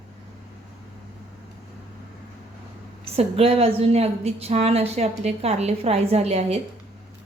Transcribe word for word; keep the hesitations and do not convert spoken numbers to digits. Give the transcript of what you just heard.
सगळ्या बाजूने अगदी छान असे आपले कारले फ्राय झाले आहेत.